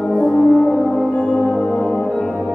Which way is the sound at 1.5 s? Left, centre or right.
Left.